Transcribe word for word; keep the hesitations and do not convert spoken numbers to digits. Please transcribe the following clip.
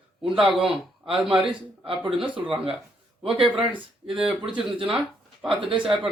உண்டாகும் அது மாதிரி அப்படின்னு சொல்கிறாங்க. ஓகே ஃப்ரெண்ட்ஸ், இது பிடிச்சிருந்துச்சுன்னா பார்த்துட்டு ஷேர் பண்ணுங்க.